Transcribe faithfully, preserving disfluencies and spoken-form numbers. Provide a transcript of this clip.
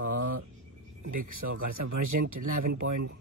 Big so གར ས version eleven point.